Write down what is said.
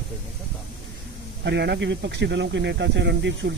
करने का काम। हरियाणा के विपक्षी दलों के नेता चाहे रणदीप।